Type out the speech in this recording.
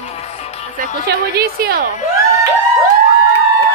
¿Se escucha bullicio?